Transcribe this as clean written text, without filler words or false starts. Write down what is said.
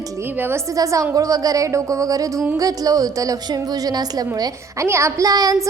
व्यवस्थित आज आंघोळ वगैरे, डोकं वगैरे धुवून घेतलं होतं लक्ष्मीपूजन असल्यामुळे. आणि आपल्या आयांचं.